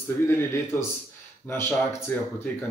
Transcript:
Ste videli, letos naša akcija poteka.